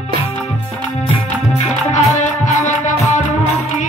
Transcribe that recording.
अरे अब डमरू की।